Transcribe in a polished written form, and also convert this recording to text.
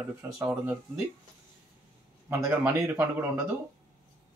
Difference రావడం జరుగుతుంది. మన దగ్గర మనీ రిఫండ్ కూడా ఉండదు.